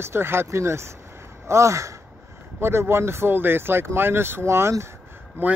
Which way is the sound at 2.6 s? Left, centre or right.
Right.